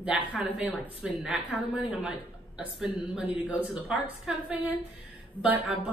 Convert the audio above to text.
That kind of fan, like spend that kind of money. I'm like a spend money to go to the parks kind of fan. But I